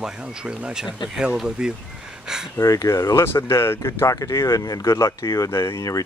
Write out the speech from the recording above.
My house real nice. I have a hell of a view. Very good. Well, listen, good talking to you, and good luck to you in your